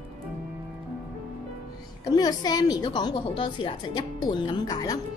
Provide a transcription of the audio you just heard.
咁呢個 semi 都講過好多次啦，就一半咁解啦。